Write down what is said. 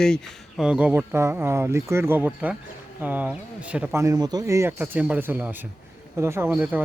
এই গোবরটা, লিকুইড গোবরটা, সেটা পানির মতো এই একটা চেম্বারে চলে আসে। তো দর্শক, আমরা দেখতে।